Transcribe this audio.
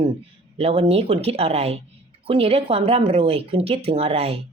แล้ววันนี้คุณคิดอะไร คุณอยากได้ความร่ำรวย คุณคิดถึงอะไร